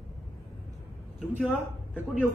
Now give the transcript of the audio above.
Đúng chưa? Phải có điều.